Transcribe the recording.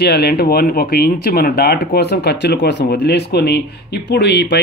చేయాలి అంటే 1 ఇంచు మనం డాట్ కోసం ఖర్చుల కోసం వదిలేసుకొని ఇప్పుడు ఈ పై